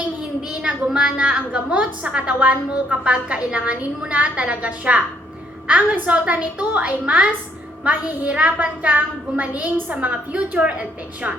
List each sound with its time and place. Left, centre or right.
0.7 s a woman's voice: centre